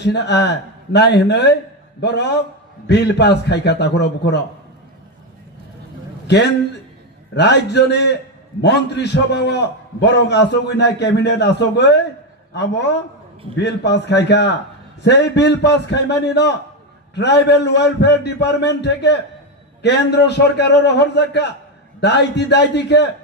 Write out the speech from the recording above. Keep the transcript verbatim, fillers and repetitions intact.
নাই হनै বরক bill pass খাইখা তাখুর বুখুর। কেন রাজ্যনি মন্ত্রিসভা বরক আসগৈ নাই ক্যাবিনেট আসগৈ আবো বিল পাস খাইখা। সেই বিল পাস খাইমানি ন tribal welfare department থেকে কেন্দ্র সরকারের রহর জায়গা দায়তি দায়তিকে।